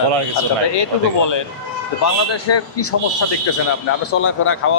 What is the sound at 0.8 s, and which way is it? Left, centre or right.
Speech, left.